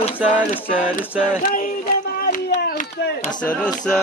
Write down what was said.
Husain Husain Husain. Hasan Husain.